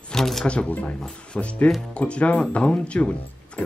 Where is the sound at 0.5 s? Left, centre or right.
Left.